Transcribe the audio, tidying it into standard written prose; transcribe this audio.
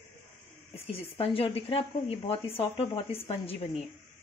इसकी स्पंज और दिख रहा है आपको, ये बहुत ही सॉफ्ट और बहुत ही स्पंजी बनी है।